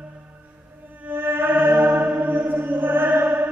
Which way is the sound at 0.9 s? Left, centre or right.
Right.